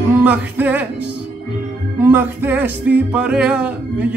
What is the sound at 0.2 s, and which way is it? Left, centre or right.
Music, centre.